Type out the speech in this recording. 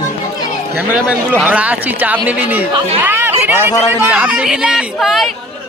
Cameraman গুলো। আমরা আছি, চাপ নিবি নি, চাপ নিবি নি। ভাই।